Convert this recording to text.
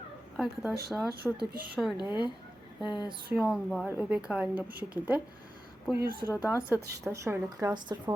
Arkadaşlar şurada bir şöyle suyon var. Öbek halinde bu şekilde. Bu 100 liradan satışta, şöyle cluster.